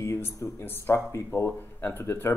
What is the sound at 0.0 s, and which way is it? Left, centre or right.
Speech, left.